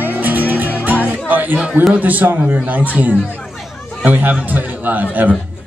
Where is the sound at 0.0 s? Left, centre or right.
Right.